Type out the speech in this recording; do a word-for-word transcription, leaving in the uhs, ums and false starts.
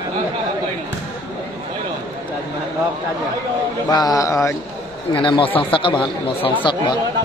ចាញ់មកដងចាញ់ បាទថ្ងៃនេះមកសងសឹកបាទមកសងសឹកបាទ។